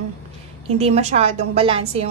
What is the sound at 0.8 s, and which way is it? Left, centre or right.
A woman's voice, right.